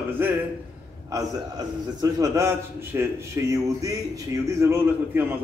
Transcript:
וזה, אז זה צריך לדעת שיהודי זה לא הולך לפי המזל.